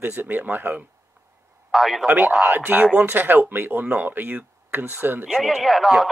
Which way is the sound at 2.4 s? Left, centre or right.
Right.